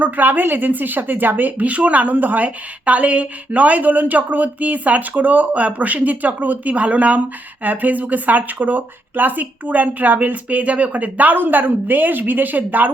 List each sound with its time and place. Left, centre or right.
0.0 s a woman's voice: right